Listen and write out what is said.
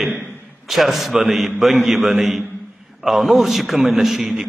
چرس به نه وي، بنګې به نه وي، او نور چې کومې نشې دي.